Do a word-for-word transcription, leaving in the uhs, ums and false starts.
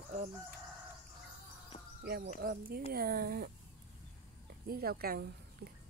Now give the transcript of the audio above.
Ôm rau mùa ôm với với rau cần.